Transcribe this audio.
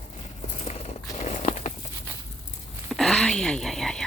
Ay, ay, ay, ay.